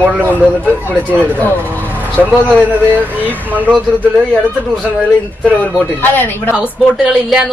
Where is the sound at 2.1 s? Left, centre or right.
Centre.